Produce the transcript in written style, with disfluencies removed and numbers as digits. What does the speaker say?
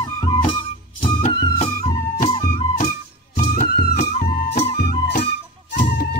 (no speech)